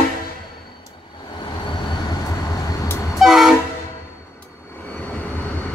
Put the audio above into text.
(no speech)